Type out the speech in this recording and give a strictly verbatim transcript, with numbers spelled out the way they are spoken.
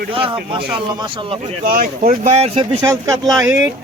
মাশাআল্লাহ মাশাআল্লাহ ফরিদ ভাই। ফরিদ ভাইয়ের সে বিশাল কাতলা হিট।